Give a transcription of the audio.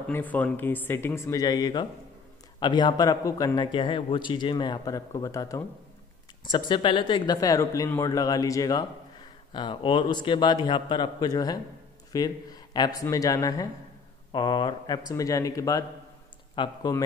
अपने फ़ोन की सेटिंग्स में जाइएगा। अब यहाँ पर आपको करना क्या है वो चीज़ें मैं यहाँ पर आपको बताता हूँ। सबसे पहले तो एक दफ़ा एरोप्लेन मोड लगा लीजिएगा और उसके बाद यहाँ पर आपको जो है फिर ऐप्स में जाना है और ऐप्स में जाने के बाद आपको।